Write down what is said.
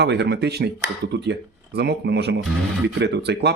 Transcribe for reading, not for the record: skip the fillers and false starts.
Герметичний, тобто тут є замок, ми можемо відкрити цей клапан.